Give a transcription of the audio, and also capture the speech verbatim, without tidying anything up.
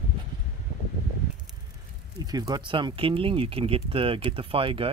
If you've got some kindling, you can get the get the fire going.